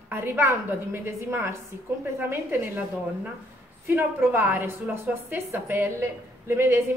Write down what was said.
Arrivando ad immedesimarsi completamente nella donna, fino a provare sulla sua stessa pelle le medesime